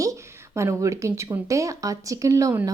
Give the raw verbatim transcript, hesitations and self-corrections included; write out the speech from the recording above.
మనం ఉడికించుకుంటే ఆ చికెన్లో ఉన్న.